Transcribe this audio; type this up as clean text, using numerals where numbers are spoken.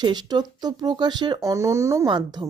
শ্রেষ্ঠত্ব প্রকাশের অনন্য মাধ্যম।